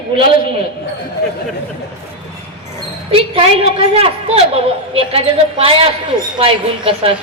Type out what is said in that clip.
गुलालच मिळत नाही. ती काही लोकांचं असतं बाबा, एखाद्याचा पाय असतो, पाय गुण कसा असतो.